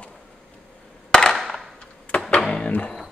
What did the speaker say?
And